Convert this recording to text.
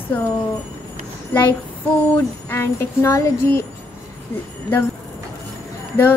So, like food and technology, the